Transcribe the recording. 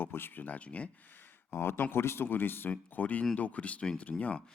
보십시오. 나중에 어떤 고린도 그리스도인들은요.